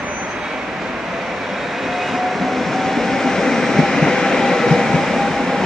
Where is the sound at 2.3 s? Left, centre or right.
Centre.